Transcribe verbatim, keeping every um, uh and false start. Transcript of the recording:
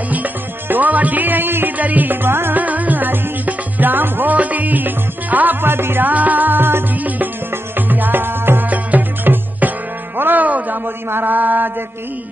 तो वठी दरी बारी जाम्भोजी आप बिराजी। बोलो जाम्भोजी महाराज की।